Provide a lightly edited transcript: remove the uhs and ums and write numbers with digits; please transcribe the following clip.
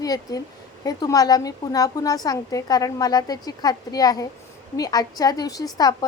येतील हे तुम्हाला मी पुन्हा पुन्हा सांगते, कारण मला त्याची खात्री आहे. मी आजच्या दिवशी स्थापन.